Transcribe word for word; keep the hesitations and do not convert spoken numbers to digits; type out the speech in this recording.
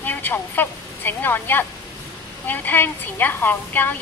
要重複，請按一。要聽前一項交易。